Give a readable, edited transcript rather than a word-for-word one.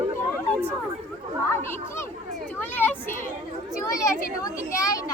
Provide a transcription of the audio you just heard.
কেমন আছো? মা রেখে চলে আসে, চলে আসে, তোমাকে দেয় না।